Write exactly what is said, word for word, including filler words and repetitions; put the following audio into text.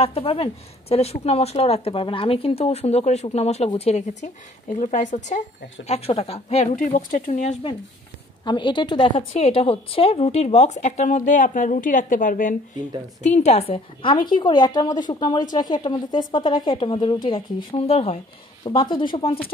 রাখতে পারবেন, চাইলে শুকনা মশলাও রাখতে পারবেন। আমি কিন্তু সুন্দর করে শুকনা মশলা গুছিয়ে রেখেছি। এগুলোর প্রাইস হচ্ছে একশো টাকা। ভাইয়া রুটির বক্সটা একটু নিয়ে আসবেন? আমি এটা একটু দেখাচ্ছি। এটা হচ্ছে রুটির বক্স, একটার মধ্যে আপনার রুটি রাখতে পারবেন, তিনটা আছে। আমি কি করি, একটার মধ্যে শুকনা মরিচ রাখি, একটার মধ্যে তেজপাতা রাখি, একটার মধ্যে রুটি রাখি, সুন্দর হয়। তো মাত্র দুশো পঞ্চাশ।